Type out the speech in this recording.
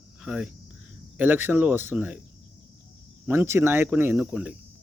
Hi, ఎలక్షన్లు వస్తున్నాయి. మంచి నాయకుని ఎన్నుకోండి.